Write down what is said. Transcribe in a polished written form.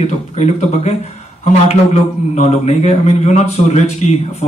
तो कई लोग तो भग गए, हम 8 लोग 9 लोग नहीं गए। I mean we were not so rich की।